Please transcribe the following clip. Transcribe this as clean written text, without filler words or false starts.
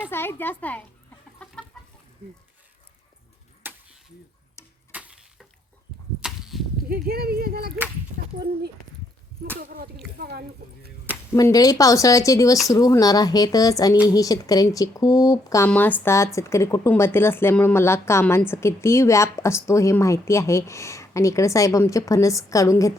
Size जास्त आहे. घे घे रे, घे झाला, घे कोण मोकळं करू तिकडे बघा नको. मंडळी, पावसाळ्याचे दिवस सुरू होणार आहेतच आणि ही शेतकऱ्यांची खूप कामं असतात. शेतकरी कुटुंबातील असल्यामुळे मला कामांचं किती व्याप असतो हे माहिती आहे. आणि इकडे साहेब आमचे फणस काढून घेत.